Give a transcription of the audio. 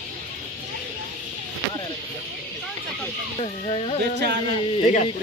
बेचारा। ठीक है।